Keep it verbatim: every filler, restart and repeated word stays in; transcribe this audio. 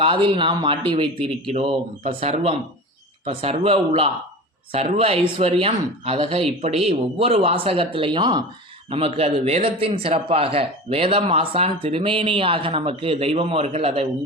காதில் நாம் மாட்டி வைத்திருக்கிறோம். இப்போ சர்வம், இப்போ சர்வ உலா, சர்வ ஐஸ்வர்யம். அதக இப்படி ஒவ்வொரு வாசகத்திலையும் நமக்கு அது வேதத்தின் சிறப்பாக, வேதம் ஆசான் திருமேனியாக நமக்கு தெய்வம் அவர்கள் அதை.